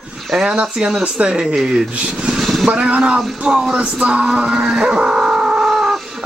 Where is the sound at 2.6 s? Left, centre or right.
Right.